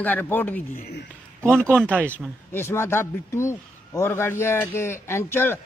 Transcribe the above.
का रिपोर्ट भी दी। कौन कौन था इसमें? इसमें था बिट्टू और गाड़िया के अंचल।